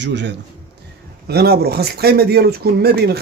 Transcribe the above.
جوج هذا غنابرو خاص القيمة ديالو تكون ما بين.